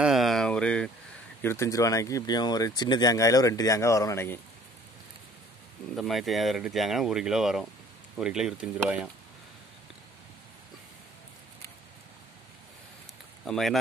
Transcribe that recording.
ஒரு 25 ரூபானாக்கி இப்படியும் ஒரு சின்ன தேங்காயில் ஒரு 2 தேங்காய் வரும்னு நினைக்கிறேன். இந்த மாதிரி 2 தேங்காய்னா 1 கிலோ வரும். 1 கிலோ 25 ரூபாயாம். நம்ம என்ன.